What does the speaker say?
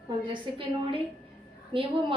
ನನ್ನ ರೆಸಿಪಿ ನೋಡಿ ನೀವು.